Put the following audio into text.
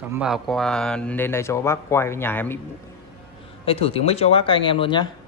Cắm vào qua lên đây cho bác quay với nhà em bị bụi. Đây, thử tiếng mic cho bác các anh em luôn nhá.